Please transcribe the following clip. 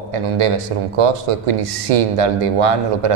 E non deve essere un costo, e quindi sin dal day one l'operatore